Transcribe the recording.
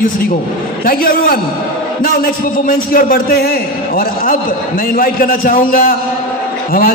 UCD को। Thank you everyone. Now next performance की ओर बढ़ते हैं और अब मैं इनवाइट करना चाहूंगा हमारे।